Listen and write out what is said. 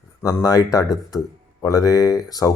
നന്നായിട്ടടുത്ത് വളരെ.